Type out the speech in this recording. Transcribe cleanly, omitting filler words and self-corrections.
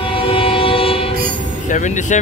77.